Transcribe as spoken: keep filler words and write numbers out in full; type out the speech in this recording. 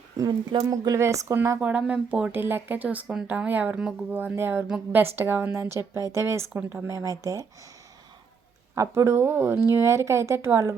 ఇంట్లో ముగ్గులు వేసుకున్నా కూడా మేము పోటీ లెక్కే చూసుకుంటాము. ఎవరి ముగ్గు బాగుంది, ఎవరి ముగ్గు బెస్ట్గా ఉందని చెప్పి అయితే వేసుకుంటాం మేమైతే. అప్పుడు న్యూ ఇయర్కి అయితే ట్వెల్వ్.